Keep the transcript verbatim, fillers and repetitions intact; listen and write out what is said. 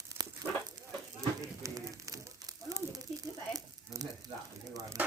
ลุงอยู่ไปคิดที่ไหน นั่นแหละหลับไปวันนะ